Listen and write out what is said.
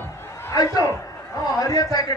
Eyes. हरियो jacket.